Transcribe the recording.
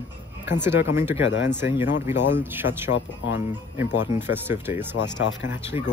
Consider coming together and saying, you know what, we'll all shut shop on important festive days so our staff can actually go.